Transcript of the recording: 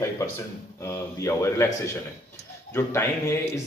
5% दिया हुआ है, रिलैक्सेशन है। जो टाइम है इस।